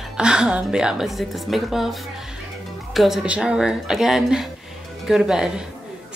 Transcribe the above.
But yeah, I'm about to take this makeup off, go take a shower again, go to bed.